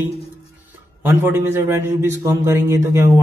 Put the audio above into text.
140 में से 20 रुपीज़ कम करेंगे तो क्या होगा?